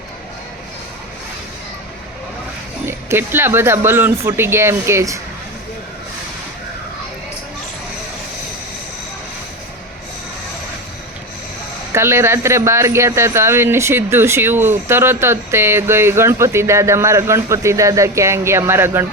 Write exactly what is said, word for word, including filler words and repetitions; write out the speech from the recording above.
કેટલા બધા બલૂન ફૂટી ગયા એમ કે છે. કાલે રાત્રે બહાર ગયા હતા તો આવીને સીધું શિવ તરત જ તે ગઈ, ગણપતિ દાદા, મારા ગણપતિ દાદા ક્યાં ગયા, મારા ગણપતિ.